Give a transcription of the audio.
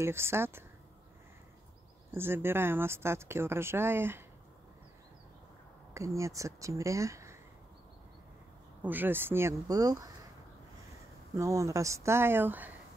В сад. Забираем остатки урожая. Конец октября. Уже снег был, но он растаял.